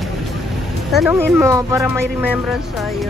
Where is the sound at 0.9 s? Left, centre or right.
Centre.